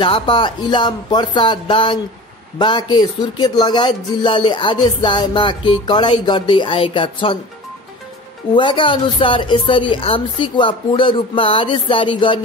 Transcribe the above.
झापा, इलाम, पर्सा, दाङ, बाँके, सुर्खेत लगायत जिल्लाले आदेशमा केही कडाई गर्दै आएका छन्। उहाँका अनुसार यसरी आंशिक वा पूर्ण रूपमा आदेश जारी गर्ने।